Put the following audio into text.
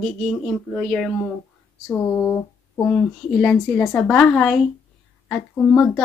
Magiging employer mo. So, kung ilan sila sa bahay at kung